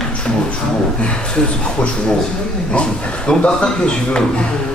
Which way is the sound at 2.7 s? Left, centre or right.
Left.